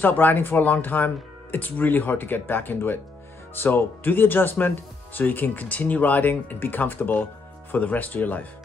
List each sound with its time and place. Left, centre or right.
0.0 s speech: left